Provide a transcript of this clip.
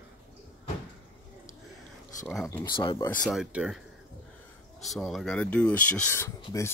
So I have them side by side there. So all I gotta do is just basically